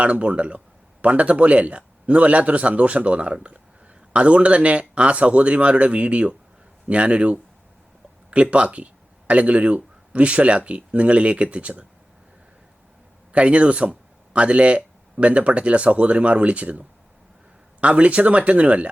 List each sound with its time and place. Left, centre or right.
0.0 s speech: right
13.3 s speech: right